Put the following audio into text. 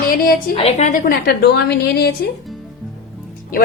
নিয়ে নিয়েছি। আর এখানে দেখুন একটা ডো আমি নিয়ে নিয়েছি। এবার